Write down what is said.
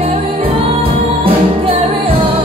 Carry on, carry on.